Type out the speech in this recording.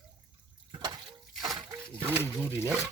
গুড়ি গুড়ি না।